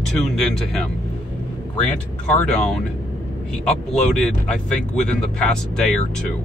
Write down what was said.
Tuned into him. Grant Cardone, he uploaded, I think, within the past day or two.